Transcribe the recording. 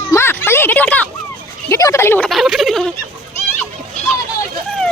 మా తల్లి, గట్టి పట్టుకో, గట్టి పట్టుకో తల్లి, నువ్వు కూడా.